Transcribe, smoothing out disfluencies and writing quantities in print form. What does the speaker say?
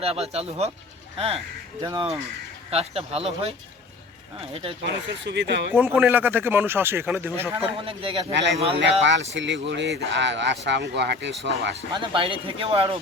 আবার চালু হোক, হ্যাঁ, যেন কাজটা ভালো হয়। হ্যাঁ, এটাই তো। মানুষের সুবিধা হয়। কোন কোন এলাকা থেকে মানুষ আসে এখানে দেহ সৎকার? এখানে অনেক জায়গা থেকে, মেলায় মালদা, নেপাল, শিলিগুড়ি, আসাম, গুয়াহাটি সব আসে। মানে বাইরে থেকেও আরো।